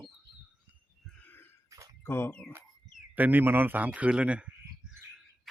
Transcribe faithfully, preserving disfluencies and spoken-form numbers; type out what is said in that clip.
ก็ เต็นท์นี้มานอนสามคืนแล้วเนี่ย